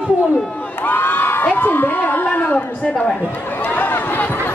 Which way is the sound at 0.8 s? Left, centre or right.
Left.